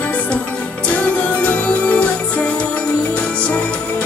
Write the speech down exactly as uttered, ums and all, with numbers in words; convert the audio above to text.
ส่องเธอก็รู้ว่าเธอมีใจ